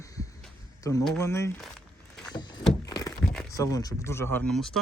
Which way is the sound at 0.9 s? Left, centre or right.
Centre.